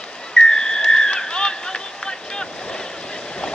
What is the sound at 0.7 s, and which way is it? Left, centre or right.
Boat, centre.